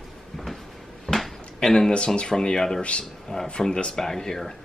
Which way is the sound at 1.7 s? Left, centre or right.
Left.